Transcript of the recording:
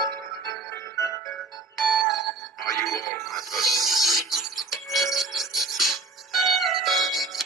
Are you all my personal dream?